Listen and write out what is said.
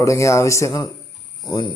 തുടങ്ങിയ ആവശ്യങ്ങൾ.